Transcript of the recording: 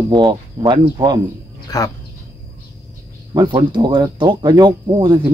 บอกวันพร้อม ครับ มันฝนตกก็ตกก็ยกปูจังสิ